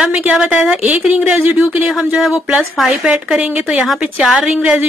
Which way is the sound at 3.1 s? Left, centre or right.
Centre.